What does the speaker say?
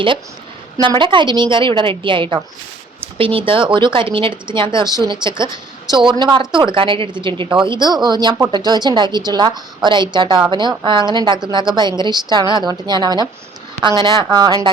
നമ്മുടെ കരിമീൻ കറി ഇവിടെ റെഡി ആയിട്ടോ. പിന്നെ ഇത് ഒരു കരിമീൻ എടുത്തിട്ട് ഞാൻ ദർശുവിന് ഉച്ചക്ക് ചോറിന് വറുത്ത് കൊടുക്കാനായിട്ട് എടുത്തിട്ടുണ്ട് കേട്ടോ. ഇത് ഞാൻ പൊട്ടറ്റോ വെച്ച് ഉണ്ടാക്കിയിട്ടുള്ള ഒരു ഐറ്റാട്ടോ. അവന് അങ്ങനെ ഉണ്ടാക്കുന്നതൊക്കെ ഭയങ്കര ഇഷ്ടമാണ്. അതുകൊണ്ട് ഞാൻ അവന് അങ്ങനെ ഉണ്ടാക്കി.